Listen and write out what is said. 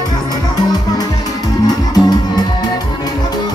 (no speech)